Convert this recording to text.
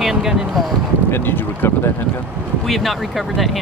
Handgun involved. And did you recover that handgun? We have not recovered that handgun.